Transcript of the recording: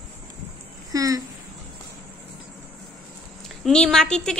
মাটির থেকে।